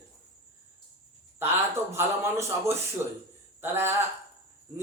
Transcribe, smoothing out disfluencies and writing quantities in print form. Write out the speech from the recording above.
তারা তো ভালো মানুষ অবশ্যই, তারা।